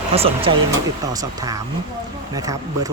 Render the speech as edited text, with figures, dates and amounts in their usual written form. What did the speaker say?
ถ้าสนใจยังไงติดต่อสอบถามนะครับเบอร์โทร